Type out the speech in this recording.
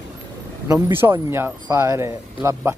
Non bisogna fare la battaglia.